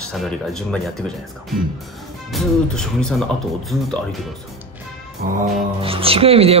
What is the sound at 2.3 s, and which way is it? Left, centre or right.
Speech, centre.